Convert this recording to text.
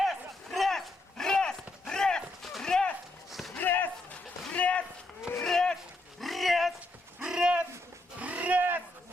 Раз, раз, раз, раз, раз, раз, раз, раз, раз, раз.